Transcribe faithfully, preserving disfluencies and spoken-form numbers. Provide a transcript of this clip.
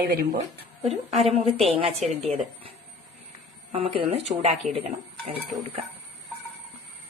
വരുമ്പോൾ ഒരു അരമുറി തേങ്ങ ചിരണ്ടിയത് നമുക്കിതൊന്ന് ചൂടാക്കിയെടുക്കണം. അതിട്ട് കൊടുക്കാം.